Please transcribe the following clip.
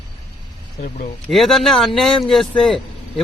Sir, ఇప్పుడు ఏదన్నా అన్యాయం చేస్తే.